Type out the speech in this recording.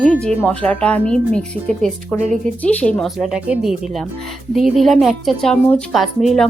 যে মশলাটা আমি মিক্সিতে পেস্ট করে রেখেছি সেই মশলাটাকে দিয়ে দিলাম। দিয়ে দিলাম 1 চা চামচ কাশ্মীরি লঙ্কা।